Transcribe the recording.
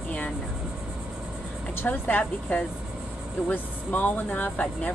And I chose that because it was small enough.